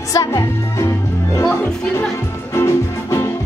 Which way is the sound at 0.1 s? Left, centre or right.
Left.